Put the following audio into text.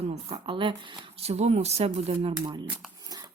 Але в цілому все буде нормально.